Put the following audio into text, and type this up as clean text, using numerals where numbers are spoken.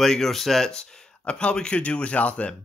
Lego sets. I probably could do without them.